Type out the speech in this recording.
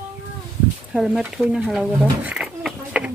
Helmet thuina halaw gado.